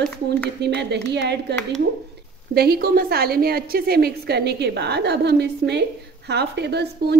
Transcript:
Spoon जितनी मैं दही ऐड कर रही हूँ। दही को मसाले में अच्छे से मिक्स करने के बाद अब हम इसमें half table spoon.